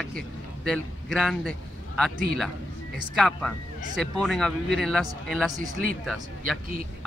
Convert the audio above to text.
Del grande Atila. Escapan, se ponen a vivir en las islitas y aquí.